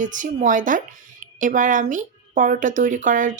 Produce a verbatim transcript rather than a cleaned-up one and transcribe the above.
ময়দার। এবার আমি পরোটা তৈরি করার।